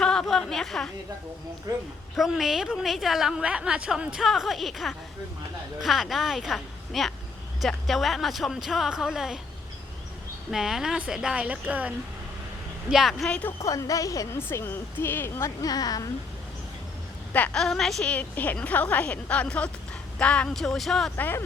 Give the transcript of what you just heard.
ช่อพวกเนี้ยค่ะ นี่สัก6:30 พรุ่งนี้จะลองแวะมาชมช่อเขาอีกค่ะ โมงครึ่งมาได้เลย ค่ะได้ค่ะ เนี่ยจะแวะมาชมช่อเขาเลยแหมน่าเสียดายเหลือเกิน อยากให้ทุกคนได้เห็นสิ่งที่งดงาม แต่แม่ชีเห็นเขาค่ะเห็นตอนเขากางชูช่อเต็ม